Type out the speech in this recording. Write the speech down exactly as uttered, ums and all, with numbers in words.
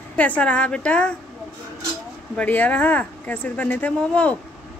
कैसा रहा बेटा? बढ़िया रहा। कैसे बने थे मोमो?